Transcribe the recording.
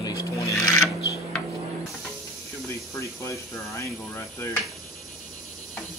These 20-inch ones. Should be pretty close to our angle right there.